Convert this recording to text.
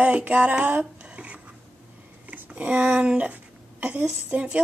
I got up and I just didn't feel